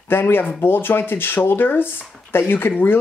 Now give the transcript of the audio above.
Then we have ball jointed shoulders that you could really